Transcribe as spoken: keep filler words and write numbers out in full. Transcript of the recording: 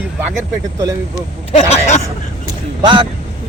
বাঘের পেটের তলে আমি দাঁড়ায় আছি। বাঘ।